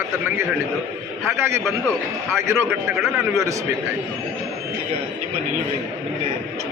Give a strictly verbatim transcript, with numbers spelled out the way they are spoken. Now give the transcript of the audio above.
ನನಗೆ ಹೇಳಿದ್ದು. ಹಾಗಾಗಿ ಬಂದು ಆಗಿರೋ ಘಟನೆಗಳನ್ನ ನಾನು ವಿವರಿಸಬೇಕಾಯಿತು. ಈಗ ನಿಮ್ಮ ನಿಲುವೇನು ಮುಂದೆ?